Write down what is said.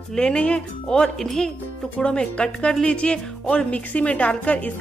लेने हैं और इन्हें टुकड़ों में कट कर लीजिए और मिक्सी में डालकर।